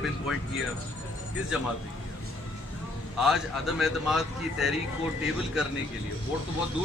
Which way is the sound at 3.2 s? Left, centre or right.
Centre.